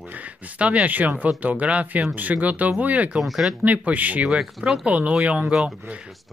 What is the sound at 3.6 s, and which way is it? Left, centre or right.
Speech, right.